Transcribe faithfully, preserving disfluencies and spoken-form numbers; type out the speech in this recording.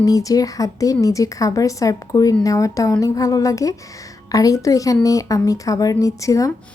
নিজের হাতে নিজে খাবার সার্ভ করে নেওয়াটা অনেক ভালো লাগে। আর এই তো এখানে আমি খাবার নিচ্ছিলাম।